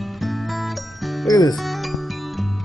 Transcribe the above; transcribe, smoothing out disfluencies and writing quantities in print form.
Look at this.